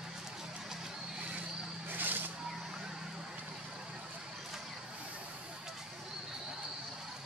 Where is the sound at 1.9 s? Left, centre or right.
Right.